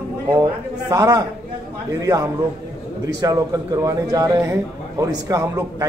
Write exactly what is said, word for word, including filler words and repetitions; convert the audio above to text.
और सारा एरिया हम लोग दृश्यावलोकन करवाने जा रहे हैं और इसका हम लोग।